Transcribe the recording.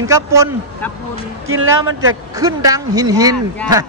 กับป่น กับป่น กินแล้วมันจะขึ้นดังหินหิน จ้า